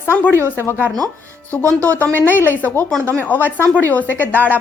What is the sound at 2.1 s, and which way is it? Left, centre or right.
A woman's voice, left.